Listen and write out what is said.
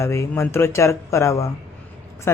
मंत्रोच्चार करावा.